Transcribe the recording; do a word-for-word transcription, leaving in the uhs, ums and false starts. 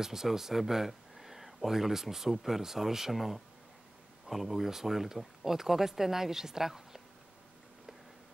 Smo sve od sebe, odigrali smo super, savršeno. Hvala Bogu i osvojili to. Od koga ste najviše strahovali?